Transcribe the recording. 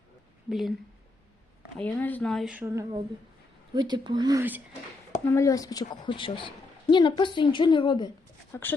Блін. А я не знаю, що вона робить. Давайте погнали. Намалювати спочатку хоч щось. Ні, ну просто нічого не робить. Так що.